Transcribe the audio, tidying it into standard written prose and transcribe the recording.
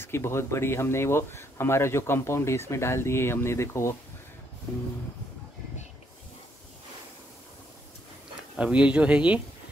इसकी बहुत बड़ी हमने वो हमारा जो कंपाउंड है इसमें डाल दिए हमने, देखो वो। अब ये जो है ये।